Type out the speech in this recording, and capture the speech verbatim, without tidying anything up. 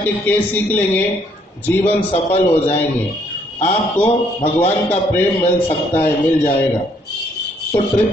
के केस सीख लेंगे, जीवन सफल हो जाएंगे, आपको भगवान का प्रेम मिल सकता है, मिल जाएगा। तो।